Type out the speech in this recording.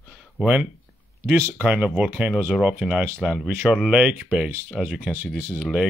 When this kind of volcanoes erupt in Iceland, which are lake-based, as you can see, this is a lake.